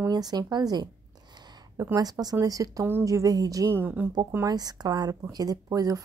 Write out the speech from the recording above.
Unha sem fazer. Eu começo passando esse tom de verdinho um pouco mais claro, porque depois eu